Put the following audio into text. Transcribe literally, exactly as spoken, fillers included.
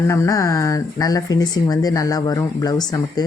பண்ணோம்னா நல்லா ஃபினிஷிங் வந்து நல்லா வரும் ப்ளவுஸ் நமக்கு.